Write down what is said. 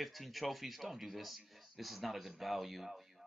15 trophies. Don't do this. This is not a good value.